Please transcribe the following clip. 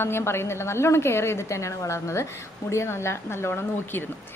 ഞാൻ പറയുന്നില്ല, നല്ലോണം കെയർ ചെയ്തിട്ട് തന്നെയാണ് വളർന്നത്. മുടിയെ നല്ലോണം നോക്കിയിരുന്നു.